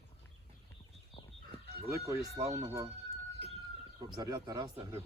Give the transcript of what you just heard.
Великого і славного кобзаря Тараса.